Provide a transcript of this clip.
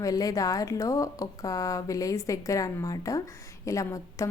వెళ్ళే దారిలో ఒక విలేజ్ దగ్గర అనమాట ఇలా మొత్తం.